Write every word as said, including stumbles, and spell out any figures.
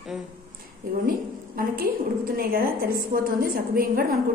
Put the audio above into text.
ఇదిగోండి మనకి ఉడుకుతున్నాయి కదా, తెలిసిపోతుంది సగ్గుబియ్యం కూడా మనకు.